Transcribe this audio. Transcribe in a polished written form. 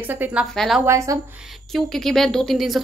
देख सकते हैं इतना फैला हुआ है सब, क्यों? क्योंकि मैं 2-3 दिन से।